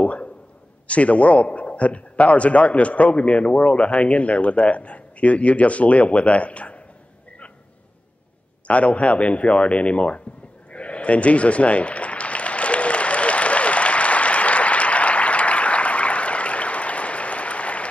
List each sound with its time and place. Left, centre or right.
0.0 s a sound: left
0.8 s a man's voice: left
8.6 s a man's voice: left
10.7 s applause: left